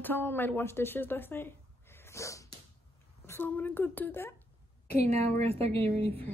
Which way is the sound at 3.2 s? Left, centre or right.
Centre.